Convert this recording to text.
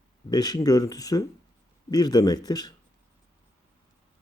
5'in görüntüsü 1 demektir.